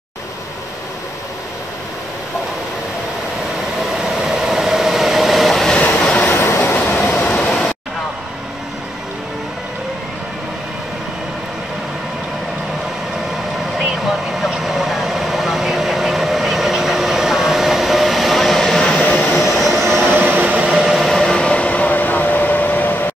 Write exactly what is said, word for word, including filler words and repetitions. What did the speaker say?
Z harmincas zónási vonat érkezik Székesfehérvár. Balra.